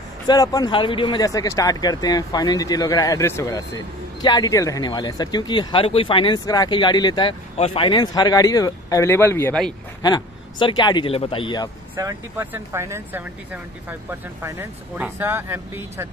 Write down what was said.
Sir अपन हर video में जैसे कि स्टार्ट करते हैं फाइनेंस डिटेल वगैरह, एड्रेस वगैरह से, क्या डिटेल रहने वाले हैं सर? क्योंकि हर कोई फाइनेंस करा के गाड़ी लेता है और फाइनेंस हर गाड़ी पे अवेलेबल भी है भाई, है ना सर? क्या डिटेल है बताइए आप। 70% finance, 70-75% finance, Orissa, MP,